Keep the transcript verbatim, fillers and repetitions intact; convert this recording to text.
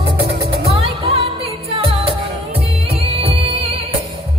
मायकाती Chamundi.